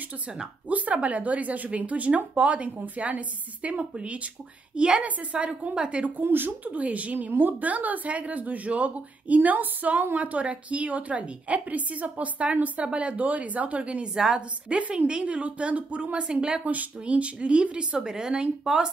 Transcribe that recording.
Constitucional. Os trabalhadores e a juventude não podem confiar nesse sistema político e é necessário combater o conjunto do regime, mudando as regras do jogo e não só um ator aqui e outro ali. É preciso apostar nos trabalhadores auto-organizados, defendendo e lutando por uma Assembleia Constituinte livre e soberana imposta